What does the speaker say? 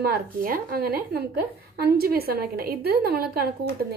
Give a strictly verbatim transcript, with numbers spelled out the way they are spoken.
Mark ചെയ്യുക. അങ്ങനെ നമുക്ക് അഞ്ച് പീസാണ് വെക്കണത്. ഇത് നമ്മൾ കണക്ക് കൂട്ടുന്നില്ല.